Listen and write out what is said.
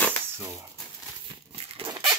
So.